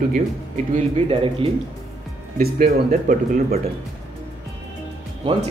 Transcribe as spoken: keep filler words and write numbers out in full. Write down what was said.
To give, it will be directly displayed on that particular button. Once